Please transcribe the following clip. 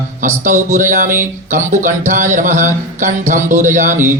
హస్తౌ పూరయామి. కంబుకంఠాయ నమః కంఠం పూరయామి.